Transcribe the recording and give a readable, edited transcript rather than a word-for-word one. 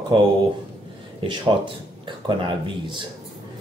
Kakaó és 6 kanál víz.